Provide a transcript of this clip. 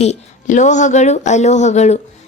ಲೋಹಗಳು, ಅಲೋಹಗಳು.